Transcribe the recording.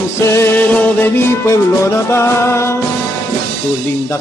Sincero de mi pueblo natal, tus lindas.